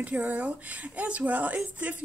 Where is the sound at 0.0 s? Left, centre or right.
Right.